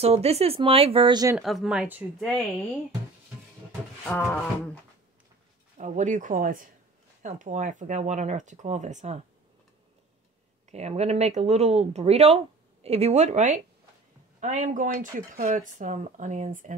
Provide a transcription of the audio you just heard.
So this is my version of my today. What do you call it? Oh boy, I forgot what on earth to call this, huh? Okay, I'm going to make a little burrito, if you would, right? I am going to put some onions and